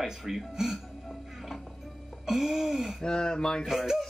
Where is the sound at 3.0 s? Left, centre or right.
Centre.